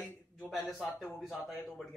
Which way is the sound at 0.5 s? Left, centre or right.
Centre.